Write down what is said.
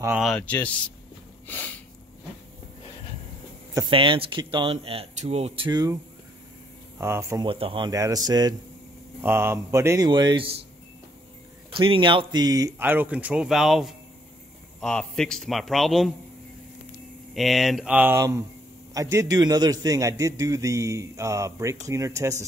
Just the fans kicked on at 202 from what the Hondata said. But anyways, cleaning out the idle control valve fixed my problem. And I did do another thing. I did do the brake cleaner test to